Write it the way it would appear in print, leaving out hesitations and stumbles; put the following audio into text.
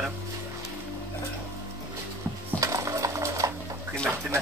Kıymetli.